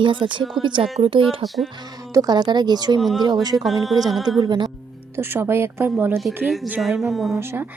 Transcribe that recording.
ইতিহাস আছে, খুবই জাগ্রত এই ঠাকুর। তো কারা কারা গেছো এই মন্দিরে অবশ্যই কমেন্ট করে জানাতে ভুলবে না। তো সবাই একবার বলো দেখি, জয় মা মনসা।